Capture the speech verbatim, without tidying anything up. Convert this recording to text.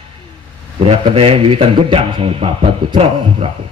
Berak kene wiwitan gedang sama bapak ku crong.